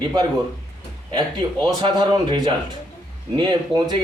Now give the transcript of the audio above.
রিপারগোর একটি অসাধারণ রেজাল্ট নিয়ে পৌঁছে।